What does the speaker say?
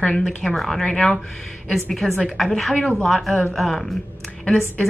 Turn the camera on right now is because like I've been having a lot of and this isn't